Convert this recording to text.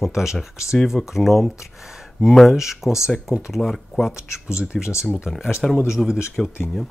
Contagem regressiva, cronómetro, mas consegue controlar 4 dispositivos em simultâneo. Esta era uma das dúvidas que eu tinha.